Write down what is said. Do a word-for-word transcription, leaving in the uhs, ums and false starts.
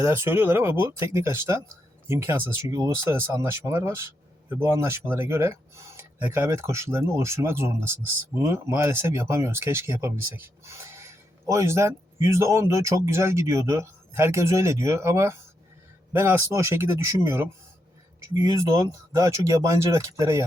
Söylüyorlar ama bu teknik açıdan imkansız. Çünkü uluslararası anlaşmalar var ve bu anlaşmalara göre rekabet koşullarını oluşturmak zorundasınız. Bunu maalesef yapamıyoruz. Keşke yapabilsek. O yüzden yüzde ondu, çok güzel gidiyordu. Herkes öyle diyor ama ben aslında o şekilde düşünmüyorum. Çünkü yüzde on daha çok yabancı rakiplere.